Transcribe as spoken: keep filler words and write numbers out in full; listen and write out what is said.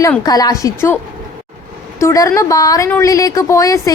കലാശിച്ചു. തുടർന്ന് ബാറിനുള്ളിലേക്ക് പോയ.